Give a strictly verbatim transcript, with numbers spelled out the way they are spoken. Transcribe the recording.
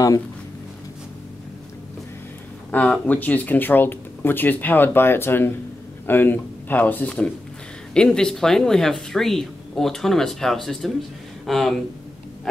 Um, uh, which is controlled, which is powered by its own own power system. In this plane we have three autonomous power systems. Um,